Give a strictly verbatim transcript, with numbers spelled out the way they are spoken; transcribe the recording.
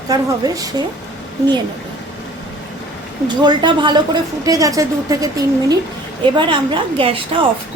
দরকার হবে সে নিয়ে নেবে। ঝোলটা ভালো করে ফুটে গেছে দু থেকে তিন মিনিট। এবার আমরা গ্যাসটা অফ।